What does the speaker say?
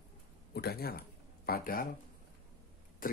Udah nyala. Padahal.